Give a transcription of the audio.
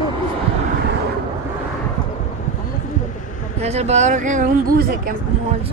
En El Salvador que es un bus que mojó el